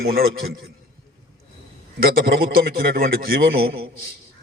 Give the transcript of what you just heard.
3 నాడు వచ్చింది. గత ప్రభుత్వం ఇచ్చినటువంటి జీవోను.